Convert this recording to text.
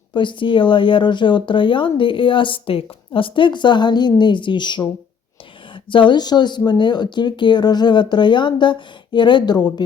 Посіяла я рожеву троянди і астек. Астек взагалі не зійшов. Залишилась в мене тільки рожева троянда і Ред Робін.